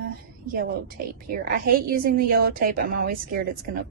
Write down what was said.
Yellow tape here. I hate using the yellow tape. I'm always scared it's gonna